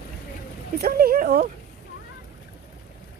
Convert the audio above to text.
It's only here, oh.